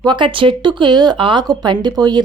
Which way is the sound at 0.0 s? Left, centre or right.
Right.